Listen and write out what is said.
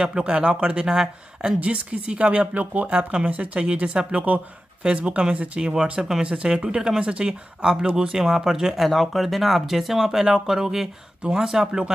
आप लोग को अलाउ कर देना है। एंड जिस किसी का भी आप लोग को ऐप का मैसेज चाहिए, जैसे आप लोग को फेसबुक का मैसेज चाहिए, व्हाट्सएप का मैसेज चाहिए, ट्विटर का मैसेज चाहिए, आप लोग उसे वहाँ पर जो है अलाउ कर देना। आप जैसे वहाँ पर अलाउ करोगे तो वहाँ से आप लोग का।